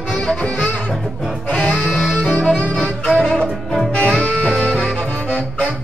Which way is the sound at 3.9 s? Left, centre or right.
Left.